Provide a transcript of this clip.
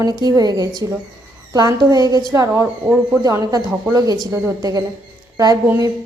মানে কী হয়ে গেছিলো, ক্লান্ত হয়ে গেছিলো। আর ওর উপর দিয়ে অনেকটা ধকলও গেছিলো ধরতে গেলে, প্রায় বমি।